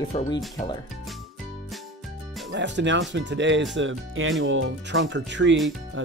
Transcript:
For weed killer. The last announcement today is the annual Trunk or Treat.